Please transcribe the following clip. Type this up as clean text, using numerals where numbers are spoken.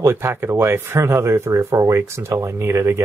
Probably pack it away for another 3 or 4 weeks until I need it again.